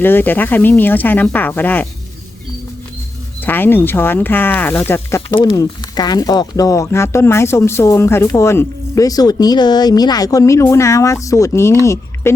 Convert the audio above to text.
เลย แต่ถ้าใครไม่มีก็ใช้น้ำเปล่าก็ได้ ใช้1ช้อนค่ะ เราจะกระตุ้นการออกดอกนะคะต้นไม้โทรมๆค่ะทุกคน ด้วยสูตรนี้เลย มีหลายคนไม่รู้นะว่าสูตรนี้นี่เป็น